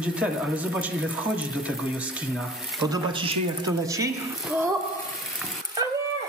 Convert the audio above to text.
Ten, ale zobacz, ile wchodzi do tego Joskina. Podoba ci się, jak to leci? O nie!